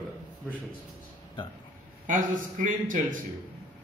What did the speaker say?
Visual sense. As the screen tells you,